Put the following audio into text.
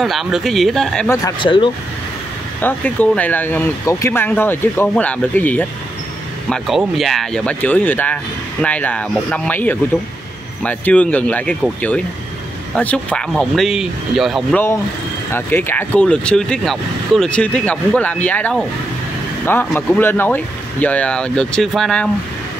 Làm được cái gì hết á, em nói thật sự luôn. Đó, cái cô này là cổ kiếm ăn thôi chứ cô không có làm được cái gì hết. Mà cổ già giờ bà chửi người ta, nay là một năm mấy rồi cô chú, mà chưa ngừng lại cái cuộc chửi. Nó xúc phạm Hồng Ni rồi Hồng Loan, kể cả cô luật sư Tuyết Ngọc. Cô luật sư Tuyết Ngọc cũng có làm gì ai đâu đó, mà cũng lên nói. Rồi luật sư Pha Nam.